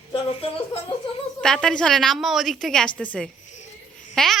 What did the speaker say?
চলো চলো চলো চলো। তাড়াতাড়ি চলেন, আম্মা ওদিক থেকে আসতেছে। হ্যাঁ।